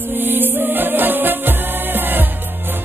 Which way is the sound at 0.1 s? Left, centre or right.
Right.